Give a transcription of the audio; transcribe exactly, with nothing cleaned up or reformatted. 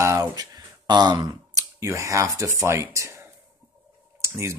Ouch. Um, you have to fight these.